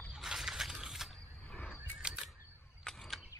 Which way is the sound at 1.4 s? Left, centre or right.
Left.